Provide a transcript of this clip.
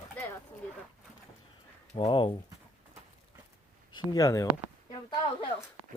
네, 맞습니다. 와우. 신기하네요. 여러분 따라오세요.